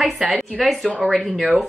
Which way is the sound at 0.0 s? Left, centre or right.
Centre.